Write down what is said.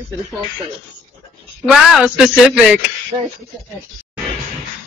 And 12 cents. Wow, specific. Very specific.